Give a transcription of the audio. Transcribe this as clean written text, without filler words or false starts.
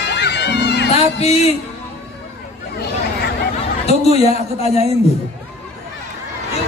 Tapi tunggu ya, aku tanyain.